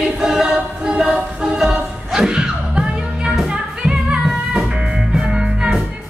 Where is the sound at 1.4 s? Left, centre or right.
Centre.